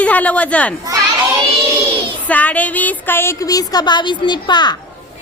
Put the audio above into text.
झालं वजन? 20.5 का 21 का 22? नीट पहा.